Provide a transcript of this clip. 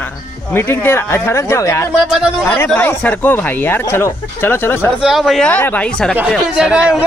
Meeting तेरा, सरक जाओ यार। मैं बता दूंगा। अरे भाई सरको भाई यार, चलो चलो चलो। उधर से आओ भैया। अरे भाई सरकते हो, जगह है।